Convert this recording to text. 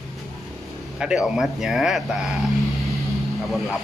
Kade omatnya tah. Lamun.